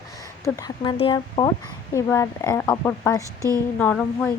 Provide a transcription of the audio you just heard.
তো ঢাকনা দেওয়ার পর এবার অপর পাশটি নরম হয়ে।